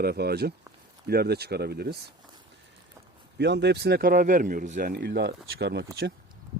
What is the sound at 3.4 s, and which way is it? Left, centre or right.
Speech, right.